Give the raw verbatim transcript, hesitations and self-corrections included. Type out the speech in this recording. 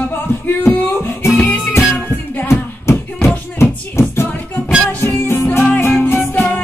Иди всегда в тебя, и можно лететь, только больше не стоит, не стоит.